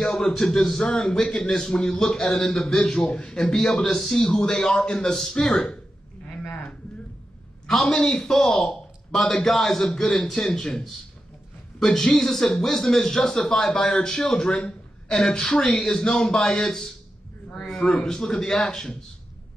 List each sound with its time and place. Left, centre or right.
0.0 s a man's voice: centre
3.6 s speech: centre
7.6 s a man's voice: centre
18.0 s speech: centre